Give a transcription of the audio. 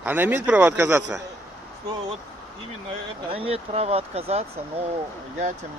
Она имеет право отказаться? Что вот именно это. Она имеет право отказаться, но я, тем не